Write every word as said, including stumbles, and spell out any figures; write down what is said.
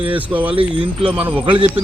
చేసుకోవాలి. ఇంట్లో మనం ఒకళ్ళు చెప్పింది.